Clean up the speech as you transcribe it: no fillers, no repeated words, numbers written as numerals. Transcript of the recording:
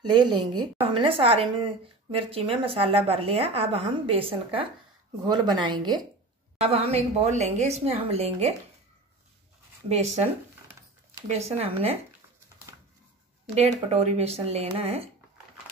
ले लेंगे। हमने सारे मिर्ची में मसाला भर लिया। अब हम बेसन का घोल बनाएंगे। अब हम एक बाउल लेंगे, इसमें हम लेंगे बेसन। बेसन हमने 1.5 कटोरी बेसन लेना है।